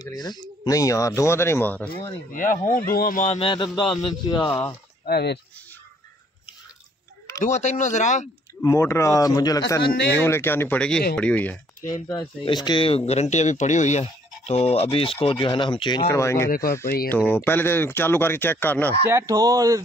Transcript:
नहीं यार, धुआं तो नहीं मार। यार हूं धुआं मार, मैं तो 10 मिनट। धुआं तेन नजर आ। मोटर मुझे लगता है न्यू लेके आनी पड़ेगी, पड़ी हुई है, इसकी गारंटी अभी पड़ी हुई है, तो अभी इसको जो है ना हम चेंज करवाएंगे। तो पहले तो चालू करके चेक करना। सेट हो।